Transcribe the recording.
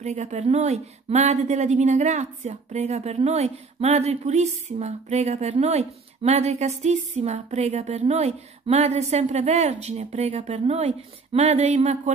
Prega per noi. Madre della Divina Grazia, prega per noi. Madre Purissima, prega per noi. Madre Castissima, prega per noi. Madre sempre Vergine, prega per noi. Madre Immacolata,